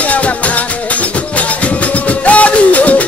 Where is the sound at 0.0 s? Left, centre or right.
Left.